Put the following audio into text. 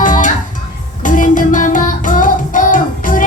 குரங்கு மாமா ஓ ஓ.